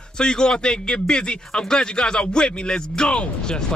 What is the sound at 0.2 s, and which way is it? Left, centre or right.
Speech, left.